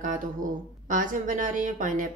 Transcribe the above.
आज हम बना रहे हैं पाइनएप्पल।